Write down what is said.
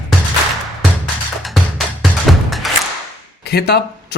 খেতাব,